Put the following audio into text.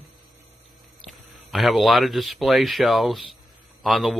I have a lot of display shelves on the